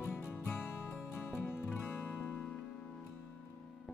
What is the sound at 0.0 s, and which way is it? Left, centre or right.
Music, left.